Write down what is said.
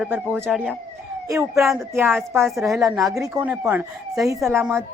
પર પહોંચાડ્યા. એ ઉપરાંત ત્યાં આસપાસ રહેલા નાગરિકોને પણ સહી સલામત.